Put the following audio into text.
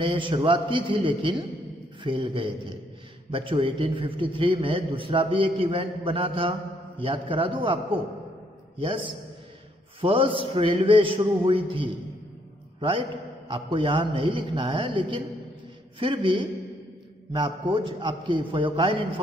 शुरुआत की थी लेकिन फेल गए थे। बच्चों 1853 में दूसरा भी एक इवेंट बना था, याद करा दूं आपको? Yes, first railway शुरू हुई थी, राइट। आपको यहां नहीं लिखना है लेकिन फिर भी मैं आपको आपकी for your kind.